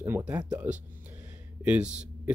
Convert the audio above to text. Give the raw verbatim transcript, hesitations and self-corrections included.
And what that does is it